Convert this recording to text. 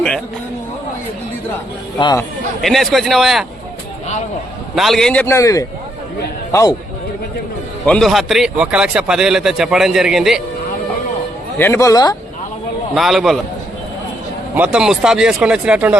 ఎన్ని వేసుకొచ్చినావా? నాలుగు. ఏం చెప్పినావు ఇవి? అవు 1 హత్రి 1,10,000 అయితే చెప్పడం జరిగింది. ఎన్ని బళ్ళు? నాలుగు బళ్ళు. మొత్తం ముస్తాబు చేసుకుని వచ్చినట్టుండవు.